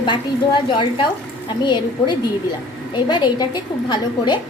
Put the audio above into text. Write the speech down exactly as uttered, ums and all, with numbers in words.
বাটি ধোয়া জলটাও আমি এর উপরে দিয়ে দিলাম। এবার এইটাকে খুব ভালো করে।